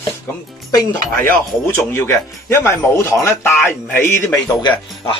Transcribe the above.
咁冰糖係一個好重要嘅，因為冇糖咧帶唔起呢啲味道嘅。啊。